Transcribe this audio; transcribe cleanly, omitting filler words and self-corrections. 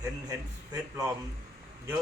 เห็นเฟซปลอมเยอะ